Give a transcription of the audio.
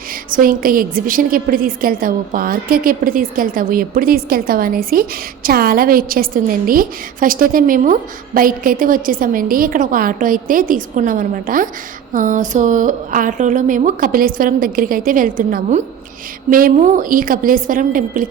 So ఇంకా ఎగ్జిబిషన్కి ఎప్పుడు తీసుకెళ్తావు, పార్క్కి ఎప్పుడు తీసుకెళ్తావు, ఎప్పుడు తీసుకెళ్తావు అనేసి చాలా వెయిట్ చేస్తుందండి. ఫస్ట్ అయితే మేము బయటకైతే వచ్చేసామండి. ఇక్కడ ఒక ఆటో అయితే తీసుకున్నాం అనమాట. సో ఆటోలో మేము కపిలేశ్వరం దగ్గరికి అయితే వెళ్తున్నాము. మేము ఈ కపిలేశ్వరం టెంపుల్కి.